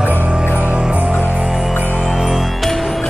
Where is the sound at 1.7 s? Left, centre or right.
Left.